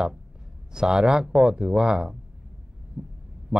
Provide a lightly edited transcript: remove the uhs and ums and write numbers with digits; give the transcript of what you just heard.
สาระก็ถือว่า